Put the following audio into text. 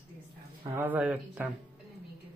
Már hazajöttem.